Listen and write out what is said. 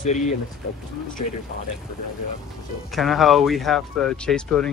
City, and it's like administrators on it for everyone. Kind of how we have the Chase Building.